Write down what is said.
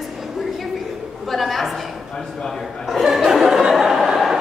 We're here for you, but I'm asking. I just got here.